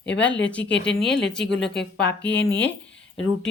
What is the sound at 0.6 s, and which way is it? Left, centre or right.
A woman's voice, left.